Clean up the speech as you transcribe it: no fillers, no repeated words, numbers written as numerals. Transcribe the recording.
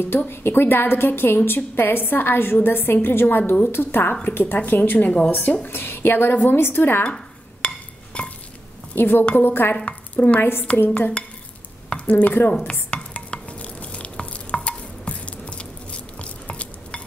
E cuidado que é quente, peça ajuda sempre de um adulto, tá? Porque tá quente o negócio. E agora eu vou misturar e vou colocar por mais 30 no micro-ondas.